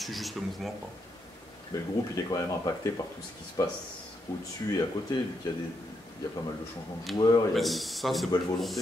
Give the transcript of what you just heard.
Suis juste le mouvement, quoi. Mais le groupe, il est quand même impacté par tout ce qui se passe au-dessus et à côté, vu qu'il y a pas mal de changements de joueurs, il y a une nouvelle volonté.